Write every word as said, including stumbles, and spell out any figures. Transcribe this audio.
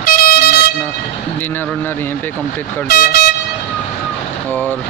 मैंने अपना dinner winner यहीं पे कंप्लीट कर दिया और।